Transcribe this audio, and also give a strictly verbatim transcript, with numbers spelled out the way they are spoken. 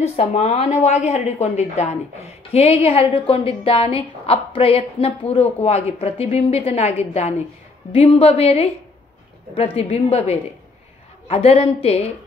ಸಮಾನವಾಗಿ ಹರಡಿಕೊಂಡಿದ್ದಾನೆ. ಹೇಗೆ ಹರಡಿಕೊಂಡಿದ್ದಾನೆ? ಅಪ್ರಯತ್ನಪೂರ್ವಕವಾಗಿ ಪ್ರತಿಬಿಂಬಿತನಾಗಿದ್ದಾನೆ. ಬಿಂಬ ಬೇರೆ, ಪ್ರತಿಬಿಂಬ ಬೇರೆ. ಅದರಂತೆ.